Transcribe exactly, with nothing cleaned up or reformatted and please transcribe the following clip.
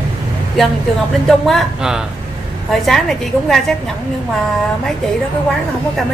Gần trường học Linh Trung á. À. Hồi sáng này chị cũng ra xác nhận nhưng mà mấy chị đó cái quán nó không có camera.